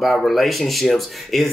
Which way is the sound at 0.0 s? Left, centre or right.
Centre.